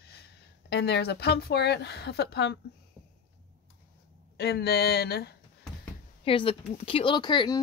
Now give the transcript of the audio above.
And there's a pump for it, a foot pump. And then here's the cute little curtain.